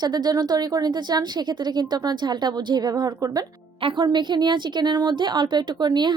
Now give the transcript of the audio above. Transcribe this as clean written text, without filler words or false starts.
বাচ্চাদের জন্য তৈরি করে নিতে চান সেক্ষেত্রে কিন্তু আপনার ঝালটা বুঝেই ব্যবহার করবেন। এখন মেখে নেওয়া চিকেনের মধ্যে অল্প একটু করে নিয়ে।